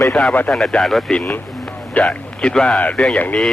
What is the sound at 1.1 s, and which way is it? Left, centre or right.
Speech, centre.